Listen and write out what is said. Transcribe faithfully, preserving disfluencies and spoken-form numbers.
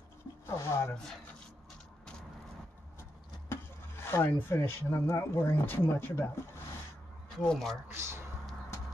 A lot of fine finish, and I'm not worrying too much about tool marks.